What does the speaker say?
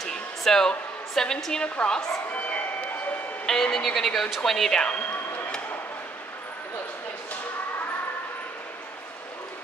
So 17 across, and then you're gonna go 20 down.